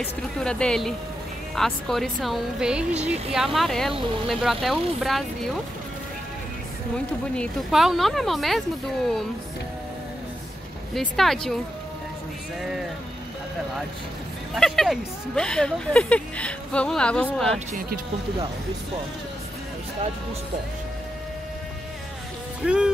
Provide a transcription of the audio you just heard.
A estrutura dele, as cores são verde e amarelo. Lembrou até o Brasil. Muito bonito. Qual é o nome, amor, mesmo do estádio? É José Alvalade. Acho que é isso. Vamos ver, vamos ver. Vamos lá, vamos lá. Sporting aqui de Portugal, do Sporting. É o estádio do Sporting.